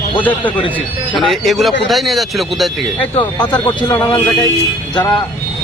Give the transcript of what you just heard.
বাজেয়াপ্ত করেছি। মানে এগুলো কোথায় নিয়ে যাচ্ছিল, কোথায় থেকে? এই তো পাচার করছিল নানান জায়গায় যারা।